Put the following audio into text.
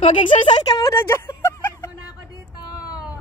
Mag-exercise ka muna dyan. Exercise muna ako dito.